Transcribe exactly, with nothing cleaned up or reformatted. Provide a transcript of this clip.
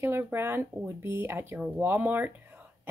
Brand would be at your Walmart.